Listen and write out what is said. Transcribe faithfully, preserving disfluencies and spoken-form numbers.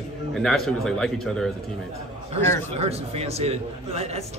And naturally, we just like like each other as a teammates. I heard, I heard some fans say that, but that's.